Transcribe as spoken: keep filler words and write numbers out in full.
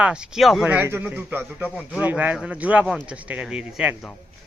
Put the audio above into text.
কি অফারে? জন্য দুটো দুটো দুই ভাইয়ের জন্য জোড়া পঞ্চাশ টাকা দিয়ে দিছে একদম।